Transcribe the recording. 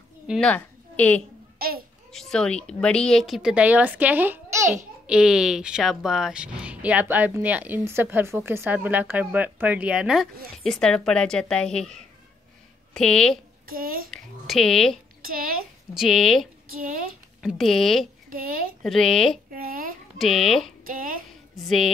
न, ए। सॉरी, बड़ी ए की इब्तदाई आवाज़ क्या है? ए। ए, शाबाश। ये आपने इन सब हरफों के साथ मिलाकर पढ़ लिया ना। इस तरह पढ़ा जाता है। थे, ठे, जे, दे, रे, डे, जे।